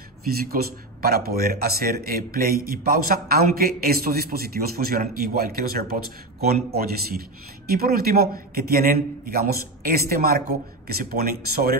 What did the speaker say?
Físicos para poder hacer play y pausa, aunque estos dispositivos funcionan igual que los AirPods con Oye Siri. Y por último, que tienen, digamos, este marco que se pone sobre